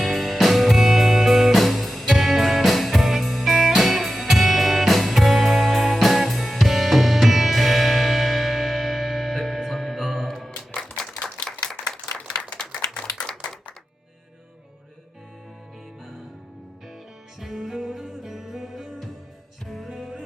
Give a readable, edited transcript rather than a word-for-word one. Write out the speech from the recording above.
네, 감사합니다. 내려오는 이밤.